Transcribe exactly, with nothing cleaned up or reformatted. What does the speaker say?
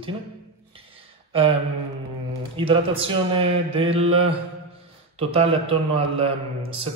Um, idratazione del totale attorno al